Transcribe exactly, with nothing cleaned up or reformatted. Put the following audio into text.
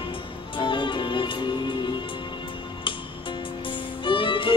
Anta allazi.